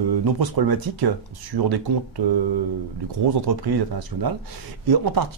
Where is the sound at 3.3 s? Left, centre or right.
Right.